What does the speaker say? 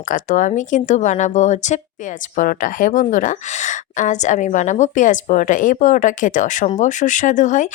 তো আমি কিন্তু বানাবো হচ্ছে পেঁয়াজ পরোটা। হ্যাঁ বন্ধুরা, আজ আমি বানাবো পেঁয়াজ পরোটা। এই পরোটা খেতে অসম্ভব সুস্বাদু হয়।